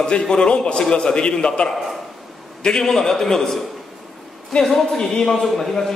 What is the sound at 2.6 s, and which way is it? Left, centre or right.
A man's voice, centre.